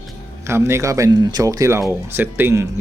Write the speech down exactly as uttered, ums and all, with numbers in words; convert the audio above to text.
ครับนี่ก็เป็นโช้คที่เรา setting.